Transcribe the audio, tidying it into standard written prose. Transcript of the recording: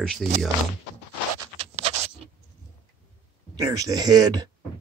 There's the head.